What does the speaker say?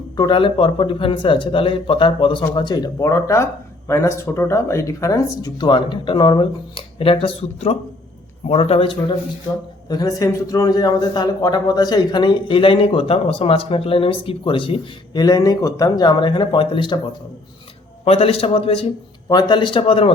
টোটালে পরপর ডিফারেন্সে আছে, তাহলে তার পদ সংখ্যা হচ্ছে এটা, বড়টা মাইনাস ছোটোটা এই ডিফারেন্স যুক্ত ওয়ান। এটা একটা নর্মাল, এটা একটা সূত্র, বড়টা বাই ছোটোটা যুক্ত ওয়ান। তো এখানে সেম সূত্র অনুযায়ী আমাদের তাহলে কটা পদ আছে, এখানেই এই লাইনেই করতাম, অবশ্য মাঝখানে একটা লাইন আমি স্কিপ করেছি, এই লাইনেই করতাম যে আমরা এখানে 45টা পদ পাবো। 45টা পদ পেয়েছি, 45টা পদের মধ্যে।